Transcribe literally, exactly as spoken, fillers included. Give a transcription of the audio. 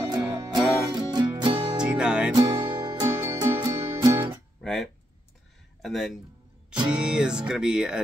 uh, uh, D nine, right? And then G is gonna be a